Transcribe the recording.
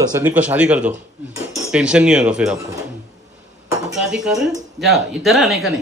संदीप का शादी कर दो, टेंशन नहीं होगा फिर आपको। शादी कर जा, इधर आने का नहीं।